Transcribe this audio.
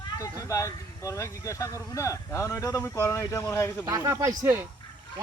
তো তুই বড় ভাই জিজ্ঞাসা করবি না? এখন ওইটা তো আমি করো না, এটা মনে হয়ে গেছে ভুল। টাকা পাইছে।